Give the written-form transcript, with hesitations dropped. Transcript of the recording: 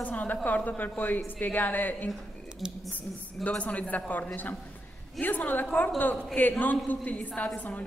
Sono d'accordo per poi spiegare dove sono i disaccordi, diciamo. Io sono d'accordo che non tutti gli stati sono